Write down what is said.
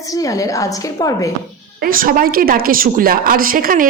সিরিয়ালের আজকের পর্বে সবাইকে ডাকে শুক্লা, আর সেখানে।